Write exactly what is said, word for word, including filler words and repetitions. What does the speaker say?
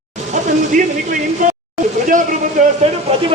ಅದನ್ನು ದೀದ ನಿಕ್ಲೆ ಇನ್ಫಾರ್ಮ್ ಪ್ರಜಾಪ್ರಭುತ್ವ ವ್ಯವಸ್ಥೆ ಪ್ರತಿಭಟನೆ.